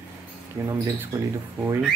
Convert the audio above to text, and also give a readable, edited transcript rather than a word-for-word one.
Que o nome dele escolhido foi.